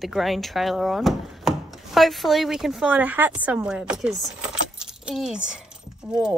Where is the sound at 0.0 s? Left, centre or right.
Centre.